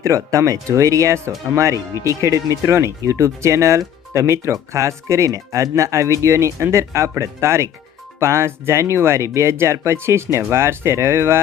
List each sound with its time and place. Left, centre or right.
0.0 s speech: right